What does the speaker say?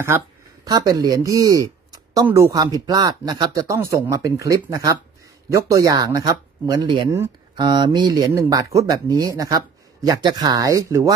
นะครับถ้าเป็นเหรียญที่ต้องดูความผิดพลาดนะครับจะต้องส่งมาเป็นคลิปนะครับยกตัวอย่างนะครับเหมือนเหรียญ มีเหรียญ1 บาทครุฑแบบนี้นะครับอยากจะขายหรือว่า